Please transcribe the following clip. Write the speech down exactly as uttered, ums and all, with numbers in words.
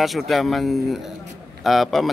Sudah men, apa,